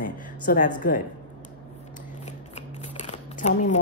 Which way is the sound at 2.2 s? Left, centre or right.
Left.